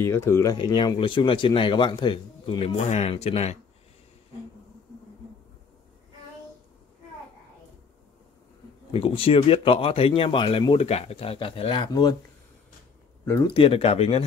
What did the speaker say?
Các thứ này anh em, nói chung là trên này các bạn có thể dùng để mua hàng trên này. Mình cũng chưa biết rõ, thấy anh em bảo là mua được cả thẻ nạp luôn, rồi rút tiền được cả về ngân.